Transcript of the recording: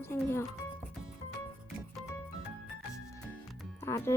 생겨. 나를.